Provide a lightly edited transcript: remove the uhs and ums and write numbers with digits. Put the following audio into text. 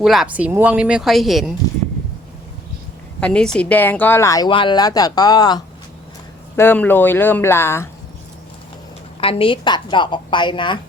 กุหลาบสีม่วงนี่ไม่ค่อยเห็น อันนี้สีแดงก็หลายวันแล้วแต่ก็ เริ่มโรยเริ่มลา อันนี้ตัดดอกออกไปนะ